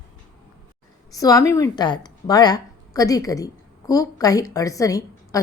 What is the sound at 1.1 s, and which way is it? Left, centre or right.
A woman's voice, centre.